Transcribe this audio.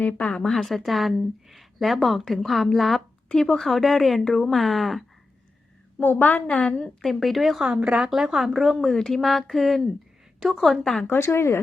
ในป่ามหัศจรรย์ และบอกถึงความลับที่พวกเขาได้เรียนรู้มา หมู่บ้านนั้นเต็มไปด้วยความรักและความร่วมมือที่มากขึ้น ทุกคนต่างก็ช่วยเหลือ